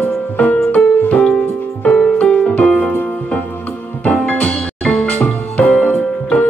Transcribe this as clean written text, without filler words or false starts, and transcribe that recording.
(no speech)